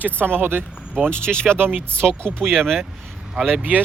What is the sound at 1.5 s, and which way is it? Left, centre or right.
Speech, right.